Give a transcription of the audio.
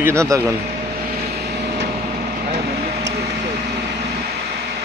Kina takhan.